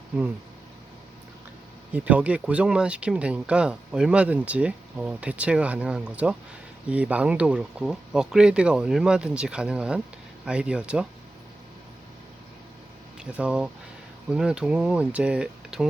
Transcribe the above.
이 벽에 고정만 시키면 되니까 얼마든지 대체가 가능한 거죠. 이 망도 그렇고 업그레이드가 얼마든지 가능한 아이디어죠. 그래서 오늘은 동우.